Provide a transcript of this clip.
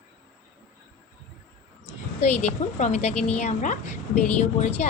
তো এই দেখুন, প্রমিতাকে নিয়ে আমরা বেরিয়েও পড়েছি।